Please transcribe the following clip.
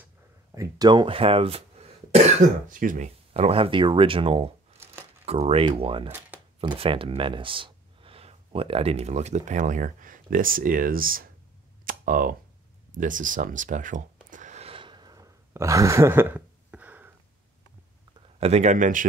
I don't have, excuse me, I don't have the original gray one from the Phantom Menace. What? I didn't even look at the panel here. This is, oh, this is something special. I think I mentioned